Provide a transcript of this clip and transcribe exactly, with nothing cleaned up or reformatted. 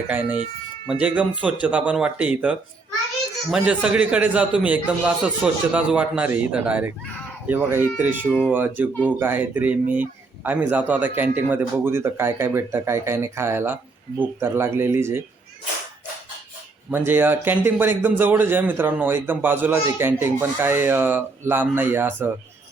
काय नाही. म्हणजे एकदम स्वच्छता पण वाटते इथं. म्हणजे सगळीकडे जा तुम्ही, एकदम असं स्वच्छताच वाटणार आहे इथं डायरेक्ट. हे बघा, ही त्रिशू, जिग्गू, गायत्री, मी, आम्ही जातो आता कॅन्टीनमध्ये. बघू तिथं काय काय भेटतं, काय काय नाही खायला. भूक तर लागलेलीच आहे. म्हणजे कॅन्टीन पण एकदम जवळच आहे मित्रांनो, एकदम बाजूलाच आहे कॅन्टीन पण, काय अ, लांब नाही आहे असं.